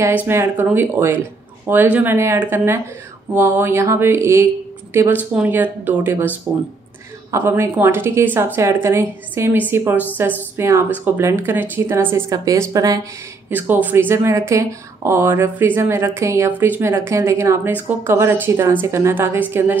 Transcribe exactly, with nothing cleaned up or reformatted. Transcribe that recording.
इसमें ऐड करूँगी oil. Oil जो मैंने ऐड करना है वो यहाँ पे एक टेबल स्पून या दो टेबल स्पून, आप अपनी क्वांटिटी के हिसाब से ऐड करें। सेम इसी प्रोसेस में आप इसको ब्लेंड करें, अच्छी तरह से इसका पेस्ट बनाएं, इसको फ्रीज़र में रखें और फ्रीज़र में रखें या फ्रिज में रखें, लेकिन आपने इसको कवर अच्छी तरह से करना है ताकि इसके अंदर।